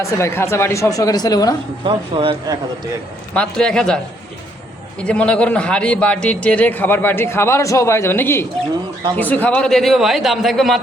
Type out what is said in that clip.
আছে ভাই, খাঁচা বাটি সব সহকারে চলবো না? সব সব 1000 টাকা। মাত্র 1000। এই যে মনে করেন হাঁড়ি বাটি টেরে খাবার বাটি খাবারও সব পাওয়া যাবে নাকি? কিছু খাবারও দিয়ে দিবে ভাই, দাম থাকবে মাত্র।